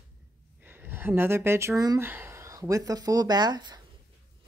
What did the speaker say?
Another bedroom with a full bath.